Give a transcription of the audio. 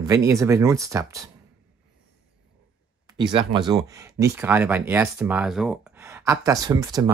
Wenn ihr sie benutzt habt, ich sag mal so, nicht gerade beim ersten Mal so, ab das fünfte Mal.